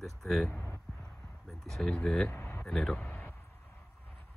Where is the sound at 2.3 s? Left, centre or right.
Left.